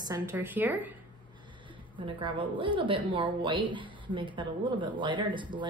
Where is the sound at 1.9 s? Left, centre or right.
Centre.